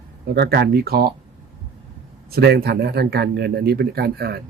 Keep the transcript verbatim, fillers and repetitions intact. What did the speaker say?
แล้วก็การวิเคราะห์ แสดงฐานะทางการเงิน อันนี้เป็นการอ่าน